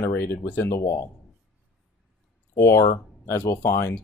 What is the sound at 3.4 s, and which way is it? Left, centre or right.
Speech, left.